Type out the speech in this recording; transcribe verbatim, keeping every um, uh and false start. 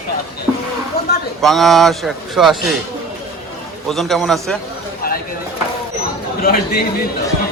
পাঙাশ একশো আশি। ওজন কেমন আছে?